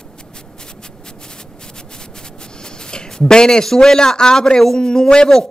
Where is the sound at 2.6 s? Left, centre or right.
Centre.